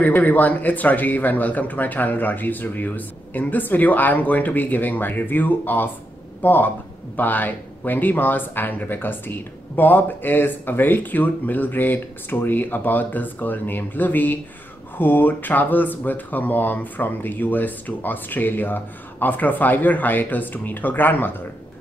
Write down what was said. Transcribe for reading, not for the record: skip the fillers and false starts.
Hey everyone, it's Rajiv and welcome to my channel Rajiv's Reviews. In this video, I am going to be giving my review of Bob by Wendy Mass and Rebecca Stead. Bob is a very cute middle grade story about this girl named Livy who travels with her mom from the US to Australia after a 5-year hiatus to meet her grandmother.